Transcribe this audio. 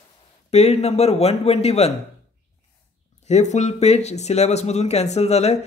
Page number 121, हे फुल page सिलेबसमधून cancel झालं आहे.